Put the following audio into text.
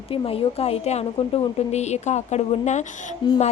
మయూక అయితే అనుకుంటూ ఉంటుంది. ఇక అక్కడ ఉన్న.